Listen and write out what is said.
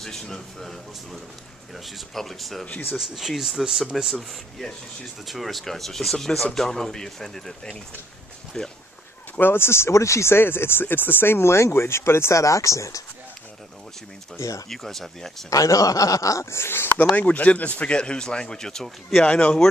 Position of what's the word? You know, she's a public servant. She's the submissive. Yeah, she's the tourist guide, so she can't be offended at anything. Yeah. Well, it's just, what did she say? It's the same language, but it's that accent. I don't know what she means by that. You guys have the accent. I know. The language did. Let's forget whose language you're talking. Yeah, I know. We're